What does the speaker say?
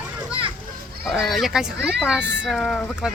Якась група з викладачами.